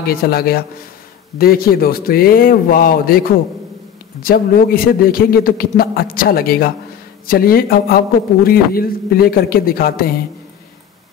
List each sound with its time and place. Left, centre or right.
0.0 s a man's voice: left